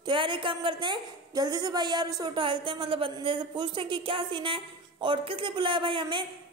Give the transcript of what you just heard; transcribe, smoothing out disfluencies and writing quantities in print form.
तो यार एक काम करते हैं, जल्दी से भाई यार उसे उठा लेते हैं, मतलब बंदे से पूछते हैं कि क्या सीन है और किस लिए बुलाया भाई हमें।